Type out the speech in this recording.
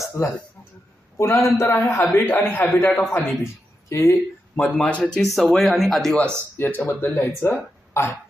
झाले. पुन्हा नंतर आहे हॅबिट आणि habitat of honeybee, की मधमाशाची सवय आणि अधिवास याच्याबद्दल लिहायचं आहे.